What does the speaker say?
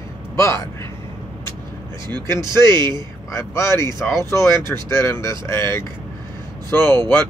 But as you can see, my buddy's also interested in this egg. So what